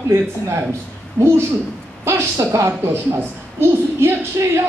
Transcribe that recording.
Apliecinājums, mūsu pašsakārtošanās, mūsu iekšējā.